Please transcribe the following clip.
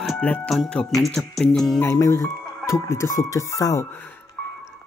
และตอนจบนั้นจะเป็นยังไงไม่ว่าจะทุกข์หรือจะสุขจะเศร้า